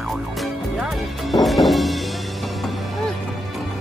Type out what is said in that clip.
Yan.